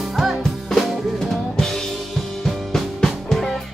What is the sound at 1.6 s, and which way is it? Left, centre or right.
Drum kit, centre.